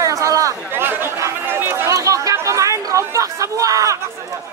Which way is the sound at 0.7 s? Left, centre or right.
Right.